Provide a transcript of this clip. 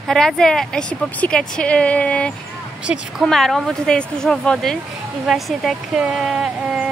Radzę się popsikać przeciw komarom, bo tutaj jest dużo wody i właśnie tak.